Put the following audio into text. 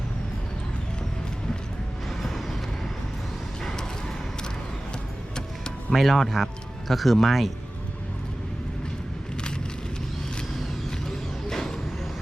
ไม่รอดครับ ก็คือไม่